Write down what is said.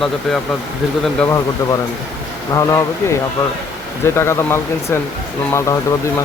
যাতে আপনার দীর্ঘদিন ব্যবহার করতে পারেন। নাহলে হবে কি, আপনার যে টাকাতে মাল কিনছেন মালটা হয়তো বা 2 মাস।